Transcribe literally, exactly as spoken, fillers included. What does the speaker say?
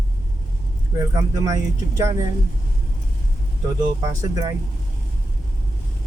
Welcome to my YouTube channel, Todo Pasa Drive.